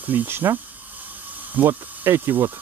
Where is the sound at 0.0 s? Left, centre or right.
Right.